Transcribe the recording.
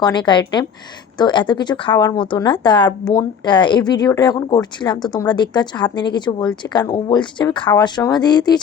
অনেক আইটেম, তো এত কিছু খাওয়ার মতো না। তার বোন এই ভিডিওটা যখন করছিলাম তো তোমরা দেখতে পাচ্ছ হাত নেড়ে কিছু বলছে, কারণ ও বলছে যে আমি খাওয়ার সময় দিদি তুই।